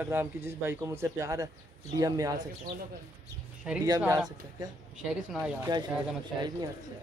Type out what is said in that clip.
Instagram की, जिस भाई को मुझसे प्यार है DM में आ सकता है, DM में आ सकता है। क्या शायरी सुना यार? क्या शायरी नहीं आती।